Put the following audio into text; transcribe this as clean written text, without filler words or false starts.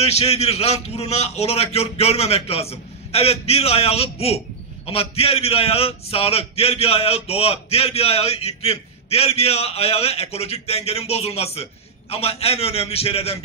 Şey bir rant uğruna olarak görmemek lazım. Evet, bir ayağı bu. Ama diğer bir ayağı sağlık, diğer bir ayağı doğa, diğer bir ayağı iklim, diğer bir ayağı ekolojik dengenin bozulması. Ama en önemli şeylerden